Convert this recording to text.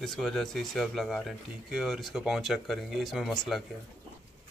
इस वजह से इसे अब लगा रहे हैं टीके और इसका पाँव चेक करेंगे इसमें मसला क्या है।